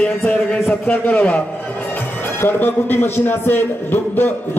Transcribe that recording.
यांचा या ठिकाणी सत्कार करावा. कडबाकुटी मशीन असेल, दुग्ध.